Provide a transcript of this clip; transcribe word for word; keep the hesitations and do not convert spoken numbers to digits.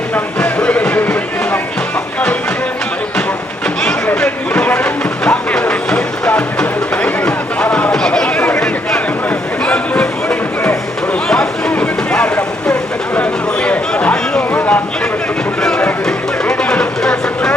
சின்னம், உதயசூரியன் சின்னம். மக்களை தேடி மருத்துவம். நீங்கள் இருவரும் டாக்டரை தேடி ஒரு காட்சி திராவிட முன்னேற்றக் கழகத்தினுடைய ஆட்சியிலே தான் நடைபெற்றுக் கொண்டிருக்கிறது. வீடுகளுக்கே சென்று.